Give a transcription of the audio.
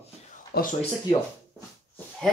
Olha só, isso aqui, ó.